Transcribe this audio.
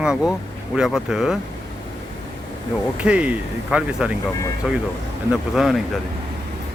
하고 우리 아파트 요 오케이 갈비살인가 뭐 저기도 옛날 부산은행 자리.